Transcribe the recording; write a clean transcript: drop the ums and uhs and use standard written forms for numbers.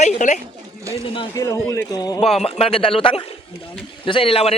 Ay, huli. May 5 kilo huli ko. Ba, maganda lutang. Doon sa inilawan.